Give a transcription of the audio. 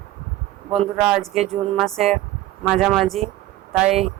বন্ধুরা, আজকে জুন মাসের মাঝামাঝি, তাই।